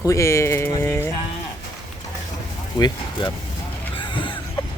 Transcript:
ครูเอ อุ้ยเกือบ